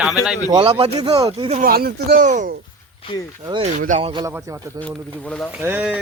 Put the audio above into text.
গলা পাচ্ছি তো, তুই তো মানুষ, তুই তো কি? আরে বলছে আমার গলা পাচ্ছি মারতে, তুমি বন্ধু কিছু বলে দাও।